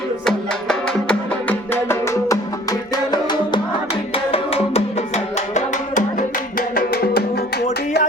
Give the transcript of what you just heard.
బిడ్డలు, బిడ్డలు మా బిడ్డలు, మీరు సల్లంగా ఉండాలి బిడ్డలు. కోటి.